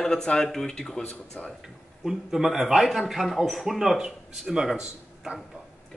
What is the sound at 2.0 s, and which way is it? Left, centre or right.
A man's voice, centre.